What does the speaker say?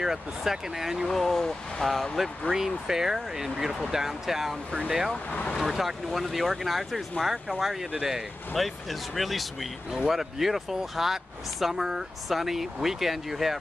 Here at the second annual Live Green Fair in beautiful downtown Ferndale. And we're talking to one of the organizers, Mark. How are you today? Life is really sweet. Well, what a beautiful, hot, summer, sunny weekend you have.